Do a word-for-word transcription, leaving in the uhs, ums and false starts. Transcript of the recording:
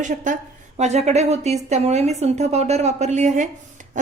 शकता. माझ्याकडे होतीच, त्यामुळे मी सुंठ पावडर वापरली आहे.